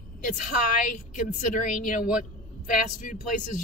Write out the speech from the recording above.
It's high considering, you know, what fast food places